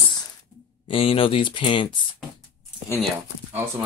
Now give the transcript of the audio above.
And you know, these pants. And yeah, also.